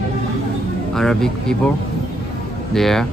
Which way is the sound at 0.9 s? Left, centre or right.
Centre.